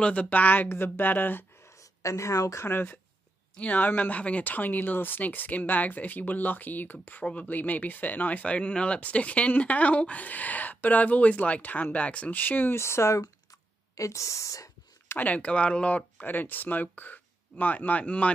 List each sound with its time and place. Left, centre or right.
0.0 s speech: left
1.8 s a woman's voice: left
2.7 s speech: left
3.5 s speech: left
12.3 s speech: left
12.7 s speech: left
13.9 s a sound: left
15.1 s speech: left